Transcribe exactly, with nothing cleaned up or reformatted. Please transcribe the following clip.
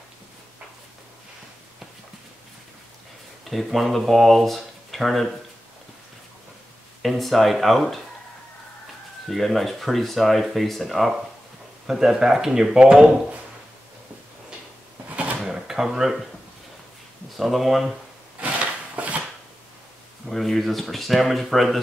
Take one of the balls, turn it inside out, so you got a nice pretty side facing up. Put that back in your bowl. We're gonna cover it. This other one. We're gonna use this for sandwich bread this